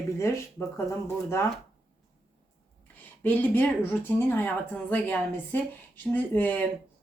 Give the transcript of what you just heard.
Bakalım burada belli bir rutinin hayatınıza gelmesi. Şimdi.